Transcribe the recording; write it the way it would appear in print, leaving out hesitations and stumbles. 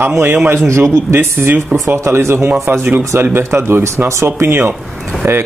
Amanhã mais um jogo decisivo para o Fortaleza rumo à fase de grupos da Libertadores. Na sua opinião,